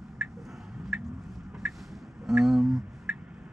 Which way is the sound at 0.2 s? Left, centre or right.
Centre.